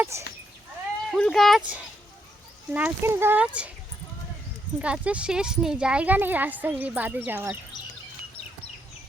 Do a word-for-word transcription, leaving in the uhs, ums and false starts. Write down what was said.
ফুল গাছ, নারকেল গাছ, গাছের শেষ নেই, জায়গা নেই রাস্তা দিয়ে বাদে যাওয়ার।